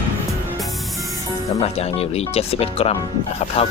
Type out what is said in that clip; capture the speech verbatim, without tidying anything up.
น้ำหนักยางอยู่ที่ เจ็ดสิบเอ็ด กรัมนะครับเท่า